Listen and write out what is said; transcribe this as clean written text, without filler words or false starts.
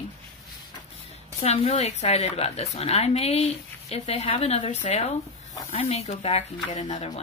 So I'm really excited about this one. I may, if they have another sale, I may go back and get another one.